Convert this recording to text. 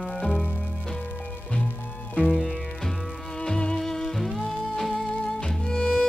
(no speech)